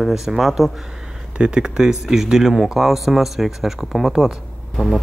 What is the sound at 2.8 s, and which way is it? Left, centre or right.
Speech, centre.